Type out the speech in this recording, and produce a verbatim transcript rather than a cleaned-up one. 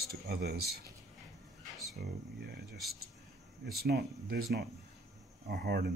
To others. So yeah, just it's not, there's not a hard and